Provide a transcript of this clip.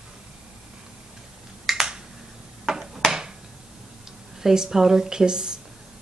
Face powder Kiss.